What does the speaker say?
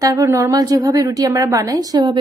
তারপর নর্মাল যেভাবে রুটি আমরা বানাই সেভাবে।